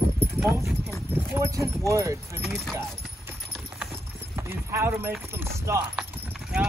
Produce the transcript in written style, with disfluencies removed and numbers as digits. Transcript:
Most important word for these guys is how to make them stop. Now,